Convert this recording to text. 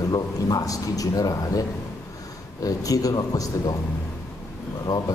I maschi in generale chiedono a queste donne, roba.